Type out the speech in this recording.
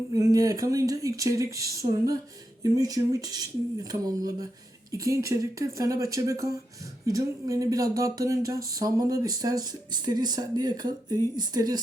Yakalayınca ilk çeyrek sonunda 23-23 tamamladı. İkinci çeyrekte Fenerbahçe Beko hücum yeni biraz daha arttırınca savunmada da istediği sertliği istediği.